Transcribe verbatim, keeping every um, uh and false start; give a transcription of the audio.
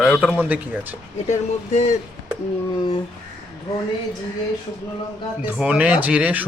আর ওটার মধ্যে কি আছে? এটার মধ্যে ধনে জিরে শুকনো লঙ্কা, ধনে জিরে।